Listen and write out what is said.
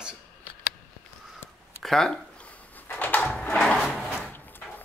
Okay.